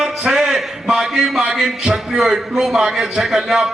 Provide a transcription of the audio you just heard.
છે. માગી માગીને ક્ષત્રિયો એટલું માગે છે કે અલ્યા.